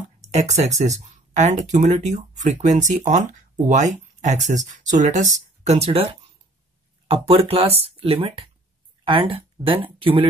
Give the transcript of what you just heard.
x-axis and cumulative frequency on y-axis. So let us consider upper class limit and then cumulative.